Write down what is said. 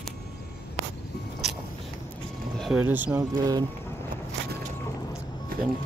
The hood is no good.